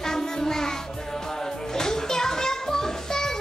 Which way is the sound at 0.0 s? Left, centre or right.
Centre.